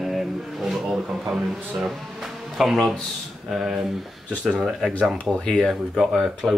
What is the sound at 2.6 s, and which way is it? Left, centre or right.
A man's voice, centre.